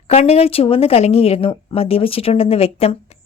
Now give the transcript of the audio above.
കണ്ണുകൾ ചുവന്ന് കലങ്ങിയിരുന്നു. മദ്യപിച്ചിട്ടുണ്ടെന്ന് വ്യക്തം.